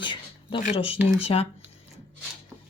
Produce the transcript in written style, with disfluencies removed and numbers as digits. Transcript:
Do wyrośnięcia.